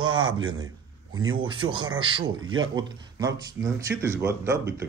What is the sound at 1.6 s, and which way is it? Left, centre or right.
Speech, centre.